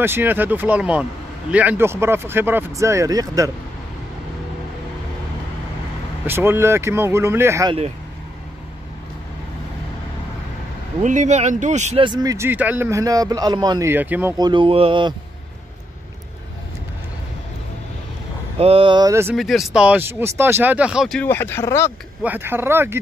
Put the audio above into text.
الماشينات هادو في الألمان، اللي عنده خبره في الجزائر يقدر شغل كيما نقولوا مليح عليه، واللي ما عندوش لازم يجي يتعلم هنا بالالمانيه كيما نقولوا. لازم يدير stage، و stage هذا خاوتي واحد حراق.